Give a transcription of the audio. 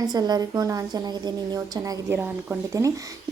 Friends, ಎಲ್ಲರಿಗೂ ನಾನು ಚೆನ್ನಾಗಿದ್ದೀನಿ, ನೀವು ಚೆನ್ನಾಗಿದ್ದೀರಾ ಅಂದ್ಕೊಂಡಿದ್ದೀನಿ.